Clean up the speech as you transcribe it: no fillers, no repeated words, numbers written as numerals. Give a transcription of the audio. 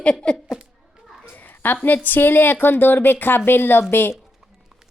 আপনার ছেলে এখন ধরবে, খাবে, লবে।